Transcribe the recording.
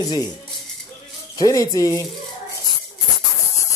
Trinity. Trinity.